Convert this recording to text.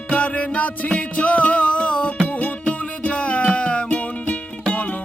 কারে নাচিছ পুতুল যেমন।